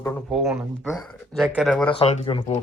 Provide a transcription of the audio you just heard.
போகணும். இப்போ ஜாக்கெட்டை வேறு கழட்டிக்கொண்டு போகணும்.